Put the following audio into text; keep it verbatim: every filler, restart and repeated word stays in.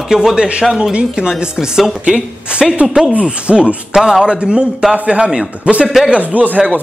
Que eu vou deixar no link na descrição, ok? Feito todos os furos, tá na hora de montar a ferramenta. Você pega as duas réguas.